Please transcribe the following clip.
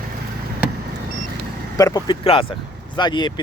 Тепер по підкрасах. Ззаді є.